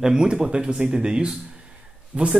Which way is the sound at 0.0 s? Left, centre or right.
Centre.